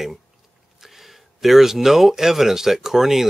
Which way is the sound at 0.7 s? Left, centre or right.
Centre.